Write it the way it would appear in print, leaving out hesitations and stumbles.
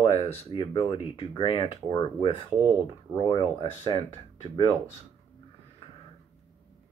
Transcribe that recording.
As the ability to grant or withhold royal assent to bills.